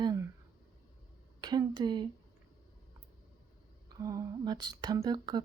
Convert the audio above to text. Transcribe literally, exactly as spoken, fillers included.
캔디, 어, 마치 담뱃갑.